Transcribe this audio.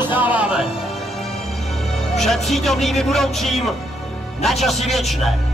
Vzdáváme všem přítomným i budoucím na časy věčné.